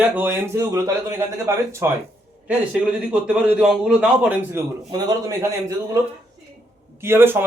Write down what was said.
দেখো এমসিকিউ গুলো, তাহলে তুমি এখান থেকে পাবে 6, ঠিক আছে? সেগুলো যদি করতে পারো, যদি অঙ্কগুলো নাও পারো এমসিকিউ গুলো, মনে করো তুমি এখানে এমসিকিউ গুলো কীভাবে।